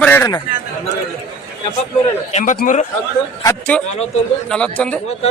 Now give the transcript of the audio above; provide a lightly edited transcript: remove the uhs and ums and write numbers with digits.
ಹೇಳ್ರಣ್ಣ. 83 10 41.